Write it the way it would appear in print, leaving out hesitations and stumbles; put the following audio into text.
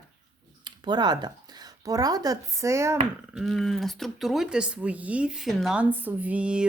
Порада. Порада — це структуруйте свої фінансові.